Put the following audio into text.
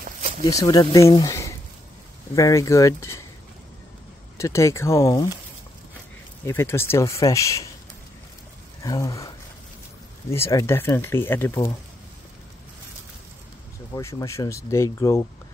This would have been very good to take home if it was still fresh. Oh, these are definitely edible. So horseshoe mushrooms, they grow.